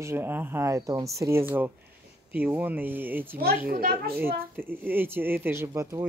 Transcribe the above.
Ага, это он срезал пионы и этими же, этой же ботвой.